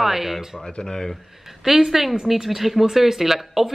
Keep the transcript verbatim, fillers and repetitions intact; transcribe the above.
Ago, but I don't know. These things need to be taken more seriously. Like, obviously.